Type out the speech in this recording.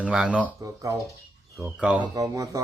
ข้างล่างเนาะ ตัวเก่า ตัวเก่า ตัวเก่ามาต่อ